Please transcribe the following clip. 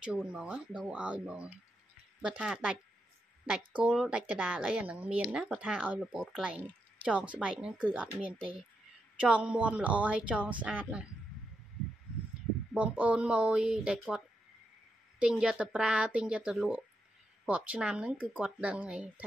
ជូនហ្មងដូរឲ្យហ្មងបើថាដាច់គល់ដាច់កដាលអីអានឹងមានណាបើថាឲ្យរបូតកន្លែងចងស្បែកហ្នឹងគឺអត់មានទេចងមាំល្អហើយចងស្អាតណាស់បងប្អូនម៉ួយដែលគាត់ទិញយកទៅប្រើទិញយកទៅលក់រាប់ឆ្នាំហ្នឹងគឺគាត់ដឹងហើយថា។